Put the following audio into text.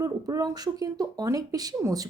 উপরের অংশ কিন্তু অনেক বেশি মচমচে।